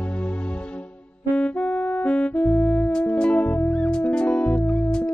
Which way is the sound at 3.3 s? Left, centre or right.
Left.